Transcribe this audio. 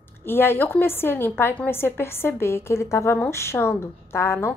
E aí eu comecei a limpar e comecei a perceber que ele tava manchando, tá? Não